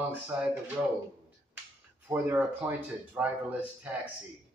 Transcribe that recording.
Alongside the road for their appointed driverless taxi.